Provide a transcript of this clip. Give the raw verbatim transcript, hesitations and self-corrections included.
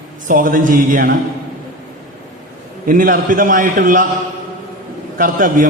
സ്വാഗതം ചെയ്യുകയാണ്. എന്നിൽ അർപ്പിതമായിട്ടുള്ള കർത്തവ്യം.